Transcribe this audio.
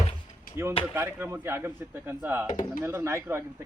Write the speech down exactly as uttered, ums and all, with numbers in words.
ಈ ಒಂದು ಕಾರ್ಯಕ್ರಮಕ್ಕೆ ಆಗಮಿಸಿರ್ತಕ್ಕಂಥ ನಮ್ಮೆಲ್ಲರ ನಾಯಕರು ಆಗಿರ್ತಕ್ಕಂಥ.